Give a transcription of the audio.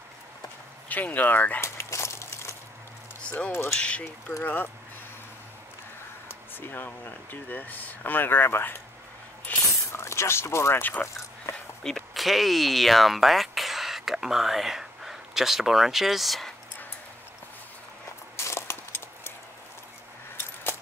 Chain guard. So we'll shape her up. See how I'm gonna do this. I'm gonna grab a adjustable wrench quick. Okay, I'm back. Got my adjustable wrenches.